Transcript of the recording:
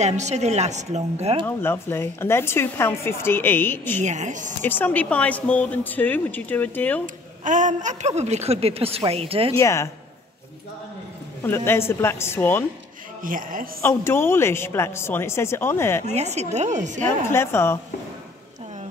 Them so they last longer. Oh, lovely. And they're £2.50 each. Yes. If somebody buys more than two, would you do a deal? I probably could be persuaded. Yeah. Oh, look, there's the black swan. Yes. Oh, Dawlish black swan. It says it on it. Yes, it does. How clever. Oh.